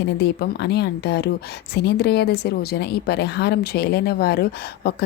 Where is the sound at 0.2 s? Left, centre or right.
Left.